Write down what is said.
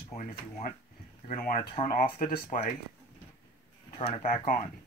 Point if you want. You're going to want to turn off the display, turn it back on.